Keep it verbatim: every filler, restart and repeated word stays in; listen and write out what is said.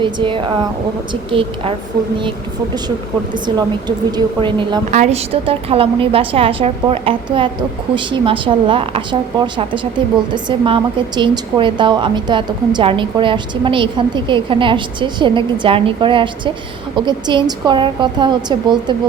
এই যে ও হচ্ছে কেক আর ফুল নিয়ে একটু ফটোশ্যুট করতেছিল, আমি একটু ভিডিও করে নিলাম। আরিশ তো তার খালামুনির বাসায় আসার পর এত এত খুশি মাশাল্লাহ। আসার পর সাথে সাথেই বলতেছে, মা আমাকে চেঞ্জ করে দাও, আমি তো এতক্ষণ জার্নি করে আসছি। মানে এখান থেকে এখানে আসছে, সে নাকি জার্নি করে আসছে। ওকে চেঞ্জ করার কথা হচ্ছে বলতে বলতে।